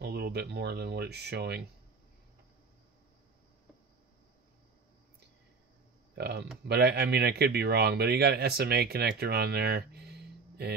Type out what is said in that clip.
A little bit more than what it's showing. But I mean, I could be wrong, but you got an SMA connector on there.